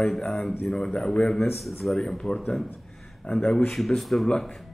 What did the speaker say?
And you know, the awareness is very important. And I wish you best of luck.